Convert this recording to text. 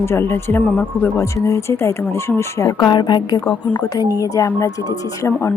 জল ঢালছিলাম। আমার খুবই পছন্দ হয়েছে, তাই তোমাদের সঙ্গে শেয়ার। কার ভাগ্যে কখন কোথায় নিয়ে যায়। আমরা যেতে চেয়েছিলাম।